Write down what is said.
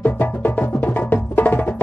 (no speech)